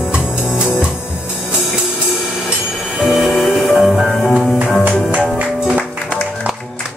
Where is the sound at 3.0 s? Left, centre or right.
Centre.